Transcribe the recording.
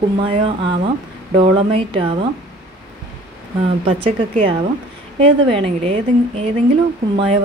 കുമ്മായം ആവാം, ഡോളമൈറ്റ് ആവാം, പച്ചക്കക്ക ആവാം, ഏത് വേണമെങ്കിലും ഏതെങ്കിലും കുമ്മായ.